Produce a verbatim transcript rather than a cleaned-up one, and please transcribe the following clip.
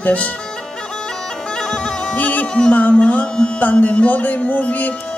Też. I mama panny młodej mówi: